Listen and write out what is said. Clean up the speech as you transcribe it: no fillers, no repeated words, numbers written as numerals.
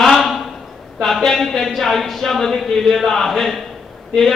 काम तात्यांनी त्यांच्या आयुष्यामध्ये केलेलं आहे ते.